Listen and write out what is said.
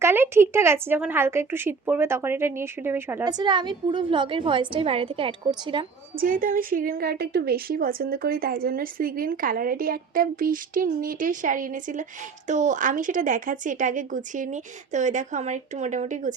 Colour ঠিকঠাক আছে, যখন হালকা একটু শীত পড়বে তখন এটা নিয়ে শুলে বেশ ভালো। তাছাড়া আমি পুরো ভ্লগের ভয়েসটাই বাইরে থেকে অ্যাড করছিলাম। যেহেতু আমি সি গ্রিন কালারটা একটু বেশি পছন্দ করি, তাই জন্য সি গ্রিন কালারেরই একটা বৃষ্টির নেটের শাড়ি এনেছিল। তো আমি সেটা দেখাচ্ছি, এটা আগে গুছিয়ে নিই। তো দেখো আমার একটু মোটামুটি।